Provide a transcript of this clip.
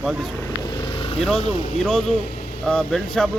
వాళ్ళు తీసుకుంటున్నారు. ఈరోజు బెల్ట్ షాపుల.